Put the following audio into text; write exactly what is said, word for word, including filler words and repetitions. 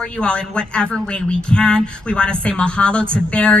You all in whatever way we can. We want to say mahalo to Barry.